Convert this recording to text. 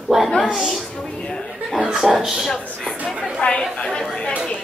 Wetness and such.